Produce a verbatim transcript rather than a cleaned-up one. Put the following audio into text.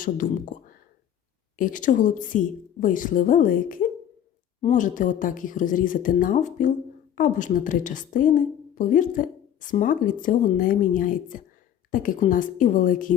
Думку. Якщо голубці вийшли великі, можете отак їх розрізати навпіл або ж на три частини. Повірте, смак від цього не міняється, так як у нас і великий.